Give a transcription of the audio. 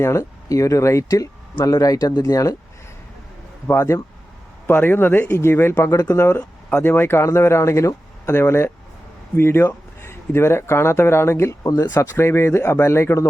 ഈ ഒരു റേറ്റിൽ നല്ലൊരു ഐറ്റം തന്നെയാണ്. അപ്പോൾ ആദ്യം പറയുന്നത്, ഈ ഗിവയിൽ പങ്കെടുക്കുന്നവർ ആദ്യമായി കാണുന്നവരാണെങ്കിലും അതേപോലെ വീഡിയോ ഇതുവരെ കാണാത്തവരാണെങ്കിൽ ഒന്ന് സബ്സ്ക്രൈബ് ചെയ്ത് ആ ബെല്ലൈക്കൺ ഒന്ന്.